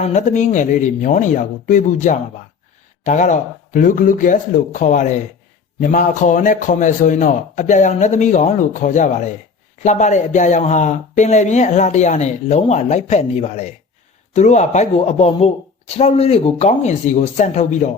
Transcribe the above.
နတ်သမီးငယ်လေးတွေမျောနေတာကိုတွေ့ဘူးကြမှာပါ။ဒါကတော့ Blue Glue Gas လို့ခေါ်ပါတယ်မြန်မာအခေါ်နဲ့ခေါ်မယ်ဆိုရင်တော့အပြာရောင်နတ်သမီးကောင်လို့ခေါ်ကြပါတယ်လှပတဲ့အပြာရောင်ဟာပင်လယ်ပြင်ရဲ့အလှတရားနဲ့လုံးဝလိုက်ဖက်နေပါတယ်သူတို့ကဗိုက်ကိုအပေါ်မို့ခြေထောက်လေးတွေကိုကောင်းကင်ဆီကိုဆန့်ထုတ်ပြီးတော့။